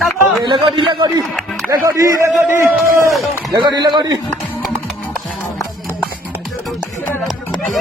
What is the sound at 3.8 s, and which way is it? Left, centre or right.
Speech, right.